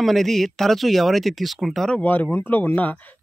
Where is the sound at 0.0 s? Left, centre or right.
Centre.